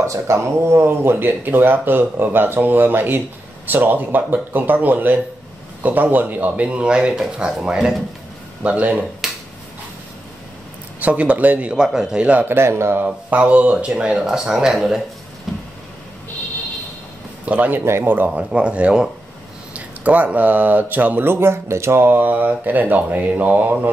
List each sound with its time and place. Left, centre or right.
0.0 s speech: right
0.8 s speech: right
9.2 s finger snapping: centre
11.0 s speech: right
11.7 s a man's voice: centre
12.4 s speech: right
13.0 s a man's voice: right; by 15.0 s centre
17.5 s speech: right
18.4 s a man's voice: centre